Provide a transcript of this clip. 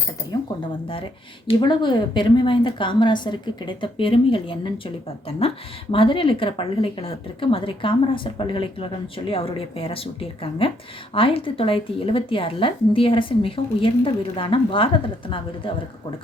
திட்டத்தையும் கொண்டு வந்தார். இவ்வளவு பெருமை வாய்ந்த காமராசருக்கு கிடைத்த பெருமைகள் என்னன்னு சொல்லி பார்த்தோன்னா, மதுரையில் இருக்கிற பல்கலைக்கழகத்திற்கு மதுரை காமராசர் பல்கலைக்கழகம்னு சொல்லி அவருடைய பெயரை சூட்டியிருக்காங்க. 1976 இந்திய அரசின் மிக உயர்ந்த விருதான பாரத ரத்னா விருது அவருக்கு கொடுக்க.